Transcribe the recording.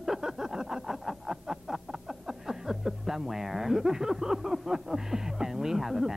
Somewhere. And we have a